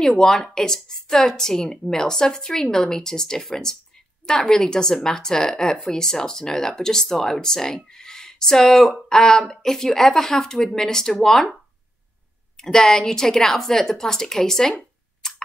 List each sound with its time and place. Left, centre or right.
0.0 s speech: centre
12.5 s speech: centre
15.2 s a sound: centre